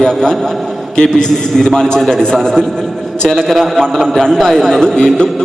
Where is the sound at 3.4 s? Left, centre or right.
Centre.